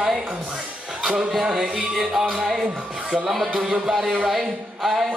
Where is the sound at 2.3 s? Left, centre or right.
Centre.